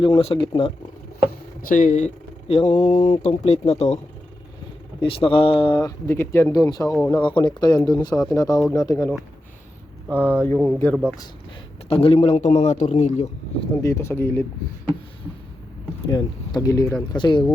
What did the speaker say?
Yung nasa gitna. Kasi yung tong plate na to is nakadikit yan dun sa, o nakakonekta yan dun sa tinatawag natin ano, yung gearbox. Tatanggalin mo lang tong mga tornilyo nandito sa gilid. Yan, tagiliran. Kasi